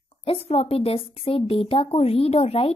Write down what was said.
इस floppy disk से data को रीड और राइट।